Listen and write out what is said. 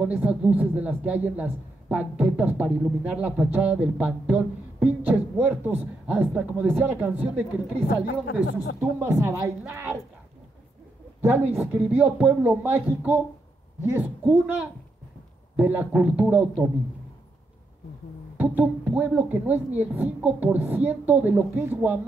Con esas luces de las que hay en las banquetas para iluminar la fachada del panteón. Pinches muertos, hasta como decía la canción de Cricri, salieron de sus tumbas a bailar. Ya lo inscribió a Pueblo Mágico y es cuna de la cultura otomí. Puto, un pueblo que no es ni el 5% de lo que es Huamantla.